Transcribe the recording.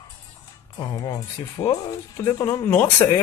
Bom, se for, eu tô detonando. Nossa, é.